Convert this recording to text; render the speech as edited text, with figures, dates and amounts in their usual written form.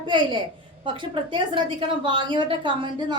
ആയില്ലേ? പക്ഷെ പ്രത്യേകം ശ്രദ്ധിക്കണം, വാങ്ങിയവരുടെ കമന്റ്.